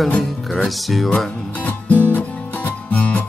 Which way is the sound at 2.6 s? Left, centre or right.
Left.